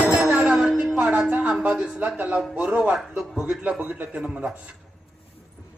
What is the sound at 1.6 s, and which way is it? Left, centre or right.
Speech, right.